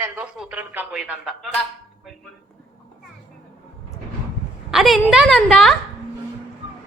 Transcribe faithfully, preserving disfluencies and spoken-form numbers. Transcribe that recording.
എന്തോ സൂത്രം എടുക്കാൻ പോയി നന്ദ. ദാ. അതെന്താ നന്ദ?